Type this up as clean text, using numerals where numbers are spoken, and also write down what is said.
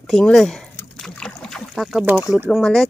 ทิ้งเลย ปลากระบอกหลุดลงมาแล้ว